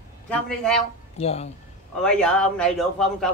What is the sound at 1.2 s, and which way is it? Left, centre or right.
Speech, left.